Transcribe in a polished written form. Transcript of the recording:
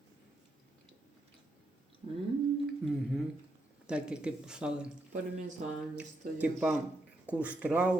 Угу. Так, як і писали. Пармезан настоящий. Типа курс трав.